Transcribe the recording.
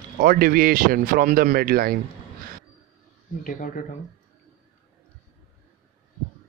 Or deviation from the midline. Take out your tongue.